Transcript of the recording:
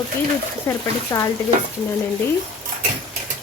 రుచికి సరిపడే సాల్ట్ వేసుకున్నానండి.